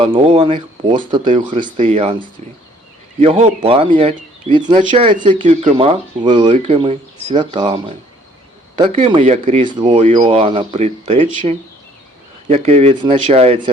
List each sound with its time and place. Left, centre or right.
0.0 s speech: centre
9.0 s speech: centre